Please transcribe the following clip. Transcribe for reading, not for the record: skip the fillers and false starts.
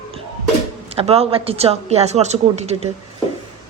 അപ്പോൾ വറ്റിച്ചോ, ഗ്യാസ് കുറച്ച് കൂട്ടിയിട്ടിട്ട്.